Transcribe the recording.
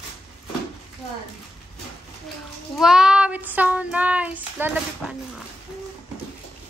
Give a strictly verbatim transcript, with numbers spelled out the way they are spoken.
One. Wow, it's so nice. Lalabi pa ano nga.